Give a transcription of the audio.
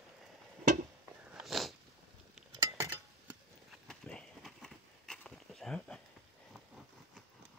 Put this out.